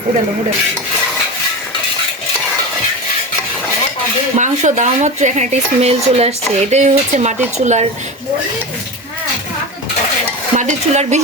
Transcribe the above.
উড়ালো উড়ালো। মাংস দেওয়া মাত্র এখানে একটা স্মেল চলে আসছে। এটাই হচ্ছে মাটির চুলার।